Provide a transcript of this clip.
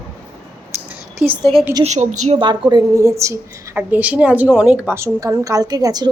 Fridge থেকে কিছু সবজিও বার করে নিয়েছি। আর বেশি না, আজকে অনেক বাসন, কারণ কালকে গেছে।